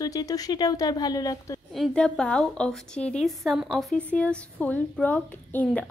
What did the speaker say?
যেত, সেটাও তার ভালো লাগতো। The bough of cherries some officious fool broke in the.